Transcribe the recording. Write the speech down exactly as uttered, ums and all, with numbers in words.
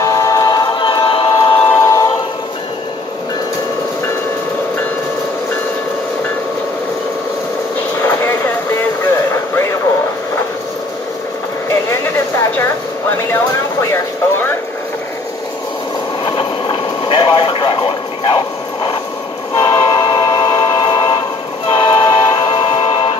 Air test is good. Ready to pull. Engine to dispatcher. Let me know when I'm clear. Over. Stand by for track order. Out.